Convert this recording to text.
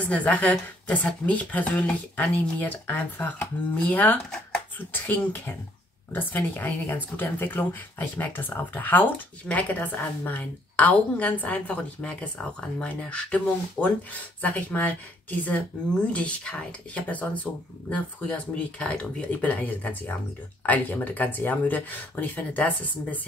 Ist eine Sache, das hat mich persönlich animiert, einfach mehr zu trinken. Und das finde ich eigentlich eine ganz gute Entwicklung, weil ich merke das auf der Haut. Ich merke das an meinen Augen ganz einfach und ich merke es auch an meiner Stimmung und, sag ich mal, diese Müdigkeit. Ich habe ja sonst so eine Frühjahrsmüdigkeit und ich bin eigentlich das ganze Jahr müde. Eigentlich immer das ganze Jahr müde. Und ich finde, das ist ein bisschen